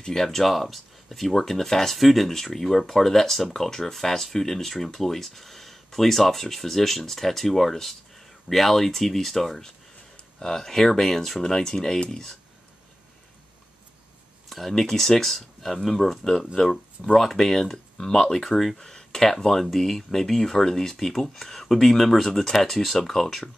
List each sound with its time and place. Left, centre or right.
0.0 s speech: centre
2.0 s speech: centre
14.5 s speech: centre
18.8 s speech: centre